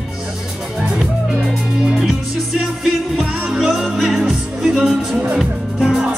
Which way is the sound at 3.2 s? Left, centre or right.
Centre.